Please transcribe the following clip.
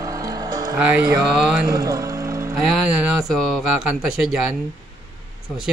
Ayun. Ayan, ano, so kakanta siya dyan. So,